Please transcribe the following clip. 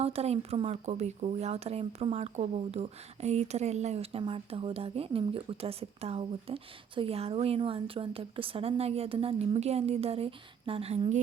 ಯಾವ ಥರ ಇಂಪ್ರೂವ್ ಮಾಡ್ಕೋಬೇಕು, ಯಾವ ಥರ ಇಂಪ್ರೂವ್ ಮಾಡ್ಕೋಬೋದು, ಈ ಥರ ಎಲ್ಲ ಯೋಚನೆ ಮಾಡ್ತಾ ಹೋದಾಗೆ ನಿಮಗೆ ಉತ್ತರ ಸಿಗ್ತಾ ಹೋಗುತ್ತೆ. ಸೊ ಯಾರೋ ಏನೋ ಅಂದರು ಅಂತ ಹೇಳ್ಬಿಟ್ಟು ಸಡನ್ನಾಗಿ ಅದನ್ನು ನಿಮಗೆ ಅಂದಿದ್ದಾರೆ, ನಾನು ಹಾಗೆ.